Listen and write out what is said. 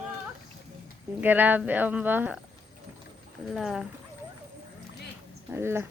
Grabe ang baha. Ala. Ala.